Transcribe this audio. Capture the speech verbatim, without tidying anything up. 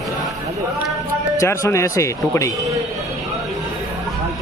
ચારસો ને એંસી ટુકડી.